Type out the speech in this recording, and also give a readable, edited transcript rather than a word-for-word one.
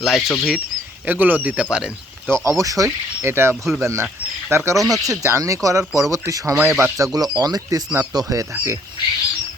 লাইসোভিট এগুলো দিতে পারেন। তো অবশ্যই এটা ভুলবেন না। তার কারণ হচ্ছে জার্নি করার পরবর্তী সময়ে বাচ্চাগুলো অনেক তৃষ্ণার্ত হয়ে থাকে।